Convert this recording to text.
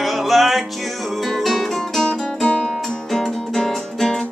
Like you.